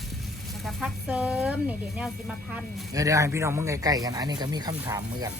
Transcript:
แล้วก็ผักเสริมนี่เดี๋ยวแนวสิมาพัน เดี๋ยวให้พี่น้องมึงใกล้ๆกัน อันนี้ก็มีคำถามเหมือนกัน